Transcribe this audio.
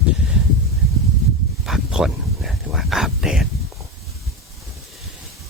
พักผ่อนนะหรือว่าอาบแดด